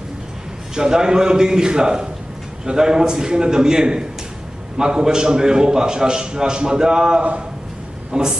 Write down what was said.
שעדיין לא יודעים בכלל, שעדיין לא מצליחים לדמיין מה קורה שם באירופה, שההשמדה המסיבית.